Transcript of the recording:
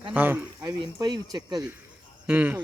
కానీ అవి ఇనుప, ఇవి చెక్కది.